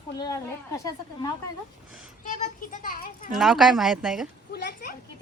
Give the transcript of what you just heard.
फुलं लागले. कशाचं नाव काय ग? हे बघ, इथं काय आहे? नाव काय माहित नाही का? फुलाचे.